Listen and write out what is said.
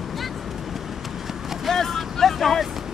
Yes, let's go.